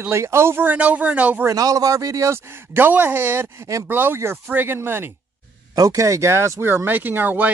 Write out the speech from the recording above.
Over and over and over in all of our videos. Go ahead and blow your friggin' money. Okay, guys, we are making our way.